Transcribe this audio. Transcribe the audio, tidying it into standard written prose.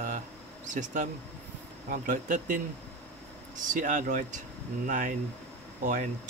system, Android 13, crDroid 9.2.